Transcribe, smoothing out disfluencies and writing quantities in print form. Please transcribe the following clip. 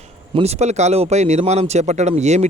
Municipal కాలువపై నిర్మాణం చేపట్టడం ఏమిటి?